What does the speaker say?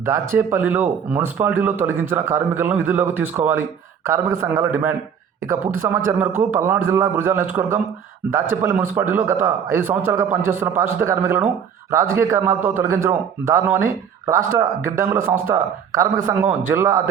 దాచేపల్లిలో మున్సిపాలిటీలో తొలగించిన కార్మికులను విధుల్లోకి తీసుకోవాలి, కార్మిక సంఘాల డిమాండ్. ఇక పూర్తి సమాచారం మేరకు పల్నాడు జిల్లా గురజాల నియోజకవర్గం దాచేపల్లి మున్సిపాలిటీలో గత 5 సంవత్సరాలుగా పనిచేస్తున్న పారిశుద్ధ్య కార్మికులను రాజకీయ కారణాలతో తొలగించడం దారుణమని రాష్ట్ర గిడ్డంగుల సంస్థ కార్మిక సంఘం జిల్లా